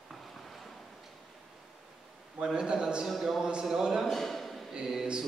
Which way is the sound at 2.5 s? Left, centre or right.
Right.